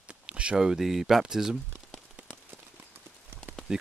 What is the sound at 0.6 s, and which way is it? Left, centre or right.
Speech, centre.